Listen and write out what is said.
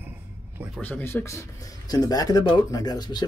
2476. It's in the back of the boat, and I got a specific